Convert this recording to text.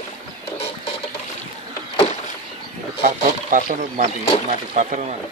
এটা পাথর, পাথর মাটি, মাটি, পাথরের মাটি।